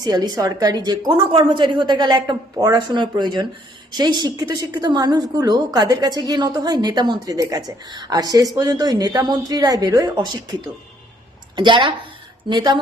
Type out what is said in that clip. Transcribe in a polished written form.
সরকারি যে কোনো কর্মচারী হতে গেলে একটা পড়াশোনার প্রয়োজন। সেই শিক্ষিত শিক্ষিত মানুষগুলো কাদের কাছে গিয়ে নত হয়? নেতা মন্ত্রীদের কাছে। আর শেষ পর্যন্ত ওই নেতা মন্ত্রীরাই বেরোয় অশিক্ষিত। যারা নেতা।